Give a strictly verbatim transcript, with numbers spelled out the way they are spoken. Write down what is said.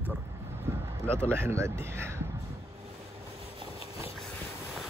العطر الحين معدي.